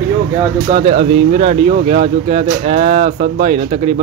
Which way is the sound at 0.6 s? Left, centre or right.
Centre.